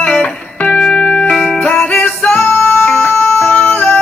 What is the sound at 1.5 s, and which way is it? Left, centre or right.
Music, centre.